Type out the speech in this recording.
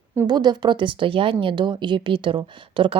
буде в протистоянні до Юпітеру.